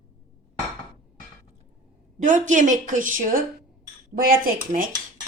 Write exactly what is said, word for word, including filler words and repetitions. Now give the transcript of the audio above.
dört yemek kaşığı bayat ekmek.